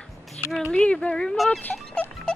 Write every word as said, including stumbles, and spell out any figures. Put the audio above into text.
Surely, very much.